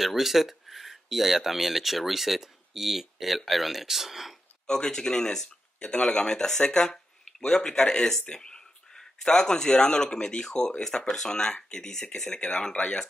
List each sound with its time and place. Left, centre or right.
0.0 s speech: centre
4.6 s speech: centre